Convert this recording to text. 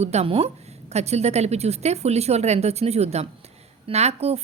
చూద్దాము. ఖర్చులతో కలిపి చూస్తే ఫుల్ షోల్డర్ ఎంత వచ్చిందో చూద్దాం. నాకు.